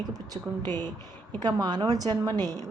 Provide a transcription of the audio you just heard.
పుచ్చుకుంటే ఇక మానవ జన్మని.